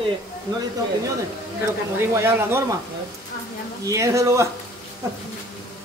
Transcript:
No le diste opiniones, pero como dijo allá la Norma, ¿quién se lo va?